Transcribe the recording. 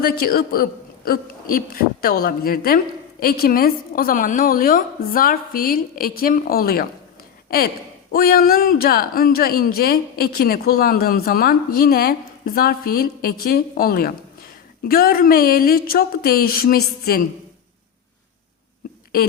Buradaki ıp, ıp, ıp, ip de olabilirdi. Ekimiz o zaman ne oluyor? Zarf fiil ekim oluyor. Evet. Uyanınca, ınca, ince ekini kullandığım zaman yine zarf fiil eki oluyor. Görmeyeli çok değişmişsin.